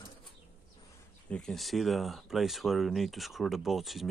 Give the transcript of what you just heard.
You can see the place where you need to screw the bolts is